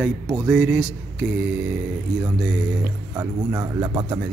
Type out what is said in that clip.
Hay poderes y donde alguna, la pata.